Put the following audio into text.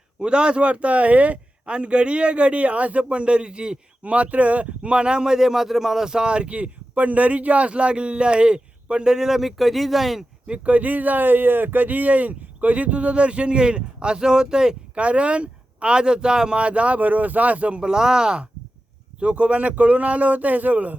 उदास वाटत आहे. आणि घडी घडी आस पंढरीची, मात्र मनामध्ये मात्र मला सारखी पंढरीची आस लागलेली आहे. पंढरीला मी कधी जाईन, मी कधी येईन, कधी तुझं दर्शन घेईन असं होतंय. कारण आजचा माझा भरोसा संपला. चोखोबांना कळून आलं होतं हे सगळं.